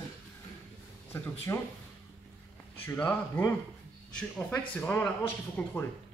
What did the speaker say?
Cette option, je suis là, boum. En fait, c'est vraiment la hanche qu'il faut contrôler.